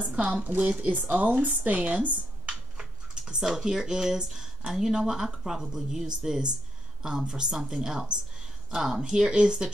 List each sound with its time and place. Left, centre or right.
0.1 s speech: right
0.4 s a woman's voice: right
2.8 s speech: right